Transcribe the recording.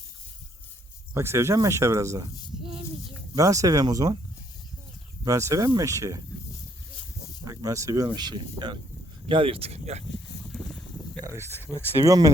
Bak seveceğim mi eşeği biraz daha? Sevmeyeceğim. Ben seveyim o zaman. Ben seveyim mi eşeği? Bak ben seviyorum eşeği. Gel. Gel yırtık gel. Gel yırtık. Bak seviyorum ben.